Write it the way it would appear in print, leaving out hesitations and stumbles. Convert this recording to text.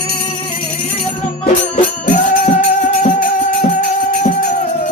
Yellamma.